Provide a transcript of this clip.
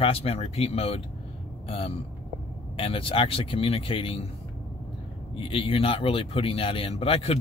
Passband repeat mode, and it's actually communicating, you're not really putting that in. But I could